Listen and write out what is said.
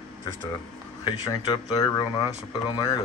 Just a heat shrinked up there real nice and put on there.